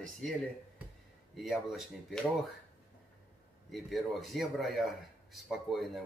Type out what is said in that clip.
Съели и яблочный пирог, и пирог зебра я спокойно.